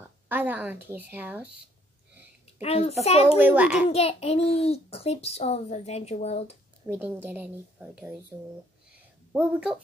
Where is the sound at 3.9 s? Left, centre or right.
Left.